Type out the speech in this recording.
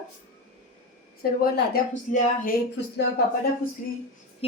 सर्व लाद्या पुसल्या, हे पुसलं, कपाटं पुसली. ही.